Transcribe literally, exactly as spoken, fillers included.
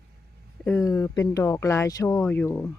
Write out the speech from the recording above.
เออ เป็นดอกหลายช่ออยู่